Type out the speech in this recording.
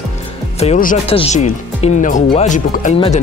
فيرجى التسجيل، إنه واجبك المدني.